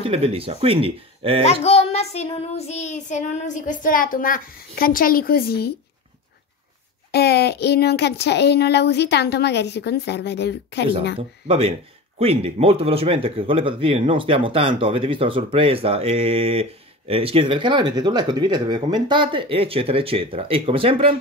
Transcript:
È bellissima. Quindi la gomma, se non usi questo lato, ma cancelli così e non la usi tanto, magari si conserva ed è carina. Esatto, va bene. Quindi, molto velocemente, che con le patatine non stiamo tanto, avete visto la sorpresa e iscrivetevi al canale, mettete un like, condividete, commentate, eccetera, eccetera. E come sempre.